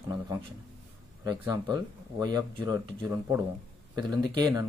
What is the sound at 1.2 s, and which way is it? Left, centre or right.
Speech, centre.